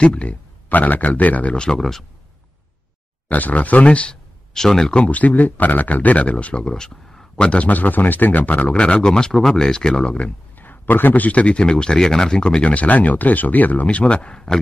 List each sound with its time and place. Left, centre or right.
0.0 s speech: left
0.7 s speech: left
1.8 s speech: centre
3.3 s speech: left
4.1 s a sound: centre
4.9 s speech: left
6.7 s speech: centre
7.3 s speech: left
7.6 s speech: left
8.6 s speech: left
10.5 s speech: left; by 12.6 s centre
12.6 s speech: left
13.8 s speech: left